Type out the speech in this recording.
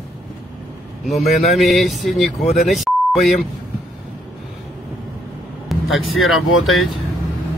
Ну ми на місці, нікуди не с**аємо. Таксі работает.